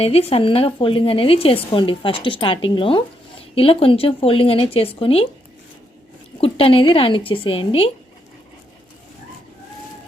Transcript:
అనేది సన్నగా ఫోల్డింగ్ అనేది చేసుకోండి. ఫస్ట్ స్టార్టింగ్లో ఇలా కొంచెం ఫోల్డింగ్ అనేది చేసుకొని కుట్టు అనేది రానిచ్చేసేయండి.